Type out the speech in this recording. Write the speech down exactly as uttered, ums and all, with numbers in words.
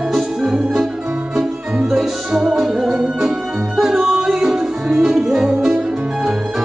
Deixaram a noite fria.